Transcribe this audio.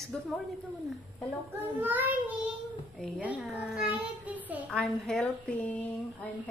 Good morning ka muna. Hello. Good morning. Ayan. I'm helping. I'm